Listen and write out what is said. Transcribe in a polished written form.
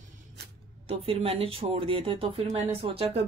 तो फिर मैंने छोड़ दिए थे। तो फिर मैंने सोचा कभी।